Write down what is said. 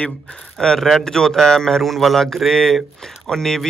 Red जो होता है, मैरून वाला, ग्रे और नेवी।